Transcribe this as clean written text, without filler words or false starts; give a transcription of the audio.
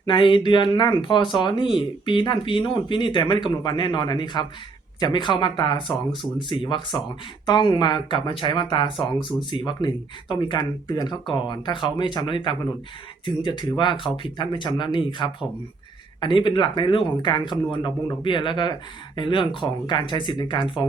ในเดือนนั่นพศนี่ปีนั่นปีโน่นปีนี้แต่ไม่ได้กำหนดวันแน่นอนอันนี้ครับจะไม่เข้ามาตรา 204 วรรค2ต้องมากลับมาใช้มาตรา 204 วรรค1ต้องมีการเตือนเขาก่อน ถ้าเขาไม่ชำระหนี้ตามกำหนด ถึงจะถือว่าเขาผิดนัดไม่ชำระหนี้ครับผม อันนี้เป็นหลักในเรื่องของการคำนวณดอกเบี้ย แล้วก็ในเรื่องของการใช้สิทธิ์ในการฟ้อง